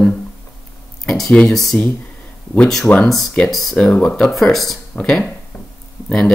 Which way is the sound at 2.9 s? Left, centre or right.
Centre.